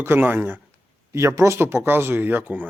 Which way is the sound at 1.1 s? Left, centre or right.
Right.